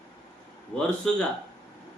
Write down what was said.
వరుసగా.